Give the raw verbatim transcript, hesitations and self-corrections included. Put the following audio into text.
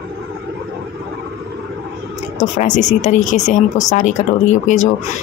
तो फ्रेंड्स इसी तरीके से हमको सारी कटोरियों के जो।